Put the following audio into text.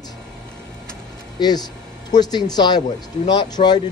Is twisting sideways. Do not try to